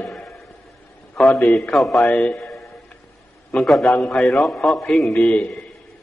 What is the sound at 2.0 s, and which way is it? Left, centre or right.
Speech, centre.